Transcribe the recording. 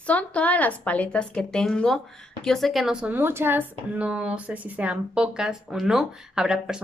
Son todas las paletas que tengo. Yo sé que no son muchas, no sé si sean pocas o no. Habrá personas